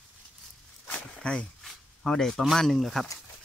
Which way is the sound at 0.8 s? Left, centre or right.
Centre.